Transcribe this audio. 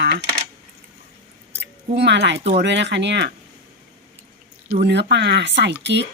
กุ้งมาหลายตัวด้วยนะคะเนี่ย ดูเนื้อปลาใส่กิ๊ก